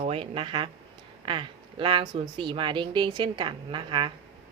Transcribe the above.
100นะคะ อ่ะล่าง 04 มาเด้งๆเช่นกันนะคะ